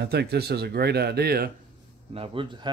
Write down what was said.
I think this is a great idea, and I would